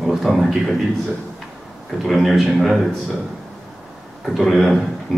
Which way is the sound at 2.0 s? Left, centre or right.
Centre.